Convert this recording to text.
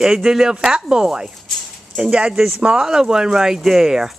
There's the little fat boy. And that's the smaller one right there.